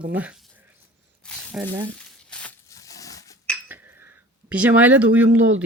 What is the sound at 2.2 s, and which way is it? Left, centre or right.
Crunch, centre.